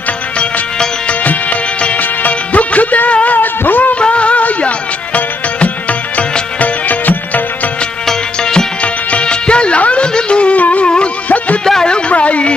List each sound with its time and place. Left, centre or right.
1.2 s music: left
3.3 s music: left
4.0 s music: left
6.6 s music: left
8.1 s music: left
9.2 s music: left
9.8 s a sound: left
10.0 s music: left
10.5 s music: left
11.2 s a sound: left
11.6 s music: centre
12.1 s a sound: left